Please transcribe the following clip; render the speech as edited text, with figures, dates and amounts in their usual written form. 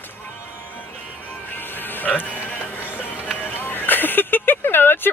Huh? No, that's your